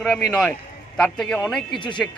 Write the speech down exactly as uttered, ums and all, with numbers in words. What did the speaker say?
নোংরামি নয়, তার থেকে অনেক কিছু।